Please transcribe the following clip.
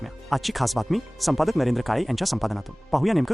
आजची खास बातमी संपादक नरेंद्र काळे यांच्या संपादनातून. पाहूया नेमकं.